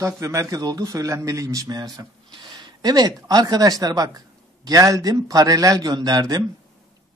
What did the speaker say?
Odak ve merkez olduğu söylenmeliymiş meğersem. Evet arkadaşlar, bak geldim, paralel gönderdim.